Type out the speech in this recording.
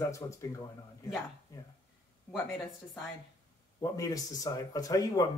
That's what's been going on here. Yeah. Yeah. What made us decide? What made us decide? I'll tell you what.